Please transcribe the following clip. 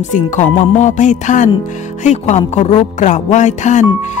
สิ่งของมามอบให้ท่าน ให้ความเคารพกราบไหว้ท่าน